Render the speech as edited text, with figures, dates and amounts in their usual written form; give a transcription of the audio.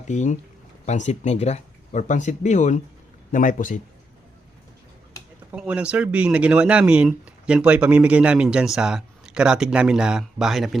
Ating pansit negra or pansit bihon na may pusit. Ito pong unang serving na ginawa namin, yan po ay pamimigay namin dyan sa karatig namin na bahay na.